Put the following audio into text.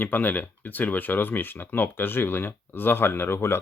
Панелі підсилювача розміщена кнопка живлення, загальний регулятор.